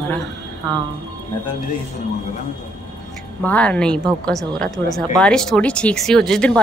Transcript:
हाँ। बाहर नहीं, भौका सा हो रहा थोड़ा सा। बारिश थोड़ी ठीक सी हो, जिस दिन।